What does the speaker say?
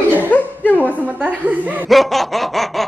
Ya me voy a matar.